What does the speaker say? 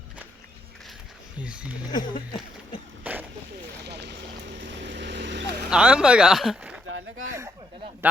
आम बघा.